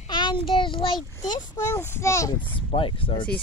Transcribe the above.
And there's like this little thing. It's spikes. Is he